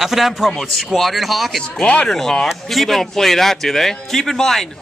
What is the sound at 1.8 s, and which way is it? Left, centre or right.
Speech, left.